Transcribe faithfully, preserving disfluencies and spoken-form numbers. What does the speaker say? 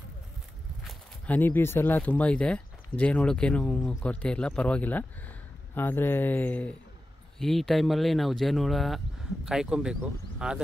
ಹನಿ ಬೀಸ್ ಎಲ್ಲ ತುಂಬ ಇದೆ, ಜೇನುಹುಳಕ್ಕೇನು ಕೊರತೆ ಇಲ್ಲ, ಪರವಾಗಿಲ್ಲ. ಆದರೆ ಈ ಟೈಮಲ್ಲಿ ನಾವು ಜೇನುಹುಳ ಕಾಯ್ಕೊಬೇಕು. ಆದಷ್ಟು.